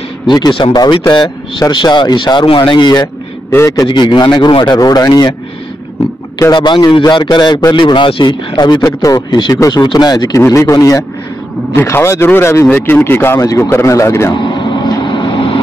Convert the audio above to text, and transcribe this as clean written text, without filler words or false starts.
जी की संभावित है सरसा हिसारू आने की है, एक जी की गंगानगर अठे रोड आनी है। केड़ा बांग इंतजार करे पहली बना सी, अभी तक तो इसी कोई सूचना है जी की मिली को नहीं है। दिखावा जरूर है अभी मेक इन की काम है जिको करने लग रहा हूँ।